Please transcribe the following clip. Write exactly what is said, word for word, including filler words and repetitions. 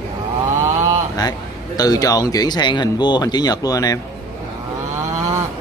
Đó. Đấy, từ tròn chuyển sang hình vuông, hình chữ nhật luôn anh em. Đó.